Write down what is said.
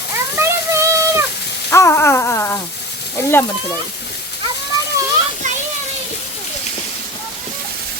ആ ആ ആ ആ എല്ലാം മനസ്സിലായി.